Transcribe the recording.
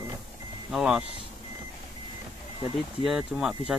Ngelos. Jadi dia cuma bisa